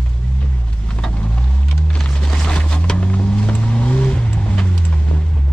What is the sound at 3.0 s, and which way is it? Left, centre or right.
Vehicle, left.